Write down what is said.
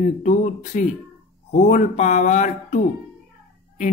Into 3 whole power 2।